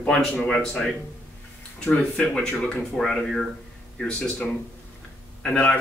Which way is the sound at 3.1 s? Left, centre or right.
Centre.